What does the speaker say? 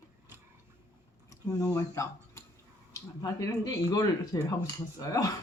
너무 맛있다. 사실은 근데 이거를 제일 하고 싶었어요.